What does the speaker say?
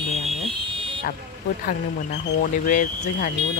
आङो दाबो थांनो मोना। हनै बे जोंहानि उनाव।